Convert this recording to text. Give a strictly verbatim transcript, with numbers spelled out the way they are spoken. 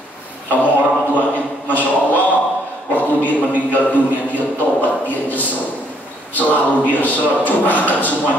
Sama orang tuanya. Masya Allah, waktu dia meninggal dunia, dia tobat, dia nyesel. Selalu dia selalu curahkan semuanya.